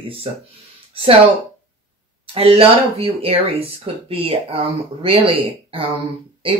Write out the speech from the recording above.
So a lot of you Aries could be really